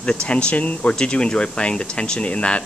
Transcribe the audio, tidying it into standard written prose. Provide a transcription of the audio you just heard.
The tension, or did you enjoy playing the tension in that?